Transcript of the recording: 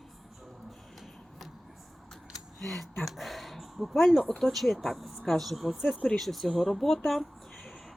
Так, буквально оточує так, скажемо. Це, скоріше всього, робота.